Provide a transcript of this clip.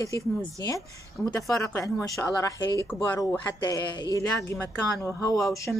كثيف مو زين، متفرق، لأن هو ان شاء الله راح يكبر وحتى يلاقي مكان وهواء وشمس.